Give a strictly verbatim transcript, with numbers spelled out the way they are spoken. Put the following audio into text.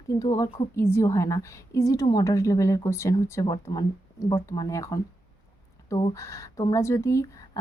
কিন্তু আবার খুব ইজিও হয় না। Easy to moderate লেভেলের কোশ্চেন হচ্ছে বর্তমান বর্তমানে এখন। তো তোমরা যদি